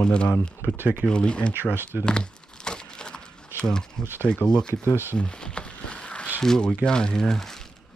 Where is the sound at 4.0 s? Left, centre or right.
Centre.